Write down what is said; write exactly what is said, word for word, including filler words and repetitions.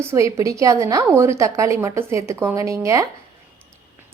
சுவை பிடிக்காதுன்னா ஒரு தக்காளி மட்டும் சேர்த்துக்கோங்க நீங்கள்.